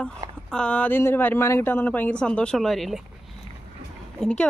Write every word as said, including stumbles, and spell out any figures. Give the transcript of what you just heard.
അതിൽ നിന്നൊരു വരുമാനം കിട്ടുക എന്ന് പറഞ്ഞാൽ ഭയങ്കര സന്തോഷമുള്ള കാര്യമല്ലേ. എനിക്ക്.